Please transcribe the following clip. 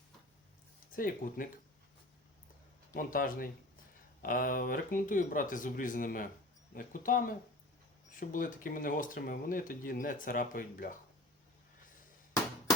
Це є кутник монтажний. Рекомендую брати з обрізаними кутами, щоб були такими негострими, вони тоді не царапають бляху.